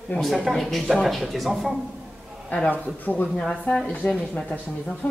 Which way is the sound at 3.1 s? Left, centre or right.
Left.